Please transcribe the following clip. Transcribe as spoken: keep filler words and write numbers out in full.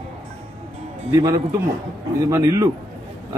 ఇది మన కుటుంబం, ఇది మన ఇల్లు.